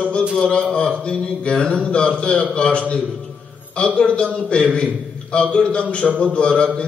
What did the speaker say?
شبد دوارا آکھدے نیں، گینں دا ارتھ ہے آکاش دے وچ۔ اگڑدنگ پیوی، اگڑدنگ شبد دوارا۔